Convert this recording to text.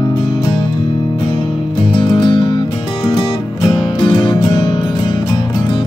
(no speech)